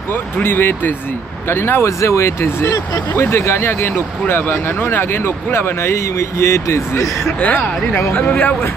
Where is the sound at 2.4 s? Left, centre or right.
Left.